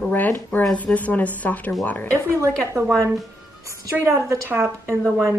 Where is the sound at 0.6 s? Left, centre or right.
Centre.